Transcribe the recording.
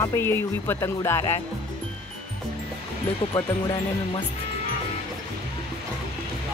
यहाँ पे ये यूवी पतंग उड़ा रहा है, देखो पतंग उड़ाने में मस्त।